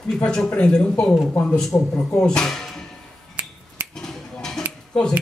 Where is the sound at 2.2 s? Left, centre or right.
Centre.